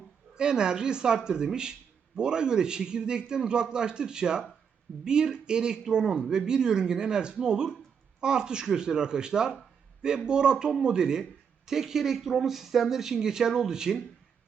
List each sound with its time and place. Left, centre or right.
0.3 s speech: centre